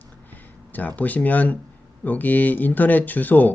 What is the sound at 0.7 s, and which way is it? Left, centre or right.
Speech, centre.